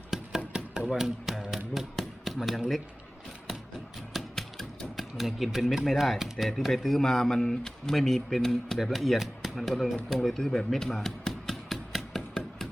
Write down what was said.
เพราะว่า ลูกมันยังเล็ก มันยังกินเป็นเม็ดไม่ได้ แต่ที่ไปซื้อมามันไม่มีเป็นแบบละเอียด มันก็ต้องเลยซื้อแบบเม็ดมา